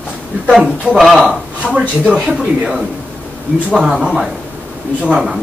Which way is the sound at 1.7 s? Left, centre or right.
Centre.